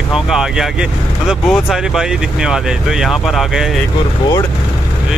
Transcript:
दिखाऊंगा आगे आगे, मतलब बहुत सारे भाई दिखने वाले हैं। तो यहाँ पर आ गए एक और बोर्ड।